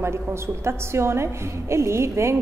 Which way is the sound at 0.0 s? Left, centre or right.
Right.